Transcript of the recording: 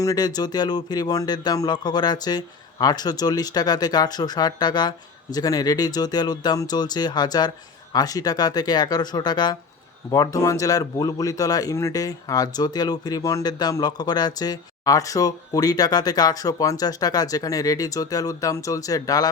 ইউনিটে জ্যোতি আলু ফ্রি বন্ডের দাম লক্ষ্য করা আছে 840 টাকা থেকে 860 টাকা, যেখানে রেডি জ্যোতি আলুর দাম চলছে 1080 টাকা থেকে 1100 টাকা। বর্ধমান জেলার বুলবুলিতলা ইউনিটে আর জ্যোতি আলু ফ্রি বন্ডের দাম লক্ষ্য করা আছে 820 টাকা থেকে 850 টাকা, যেখানে রেডি জ্যোতি আলুর দাম চলছে ডালা।